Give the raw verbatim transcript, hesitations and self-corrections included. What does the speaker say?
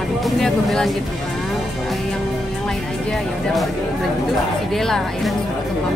Hukum dia, aku bilang gitu kan, yang yang lain aja ya udah pergi. Udah gitu si Dela akhirnya disuruh ke.